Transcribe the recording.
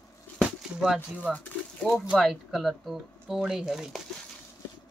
वाह जी वाह, off white colour तो तोड़े है वे।